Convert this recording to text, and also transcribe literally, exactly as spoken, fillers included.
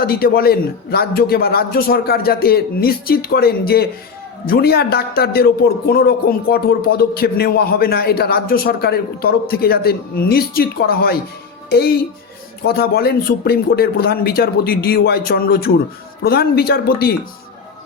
দিতে বলেন রাজ্যকে বা রাজ্য সরকার যাতে নিশ্চিত করেন যে জুনিয়র ডাক্তারদের ওপর কোনো রকম কঠোর পদক্ষেপ নেওয়া হবে না, এটা রাজ্য সরকারের তরফ থেকে যাতে নিশ্চিত করা হয়, এই কথা বলেন সুপ্রিম কোর্টের প্রধান বিচারপতি ডি ওয়াই চন্দ্রচূড়। প্রধান বিচারপতি।